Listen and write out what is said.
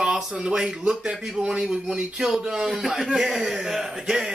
Awesome. The way he looked at people when he killed them, like, yeah.